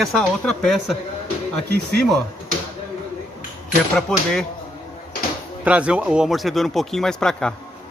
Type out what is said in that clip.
Essa outra peça aqui em cima, ó, que é para poder trazer o amortecedor um pouquinho mais para cá.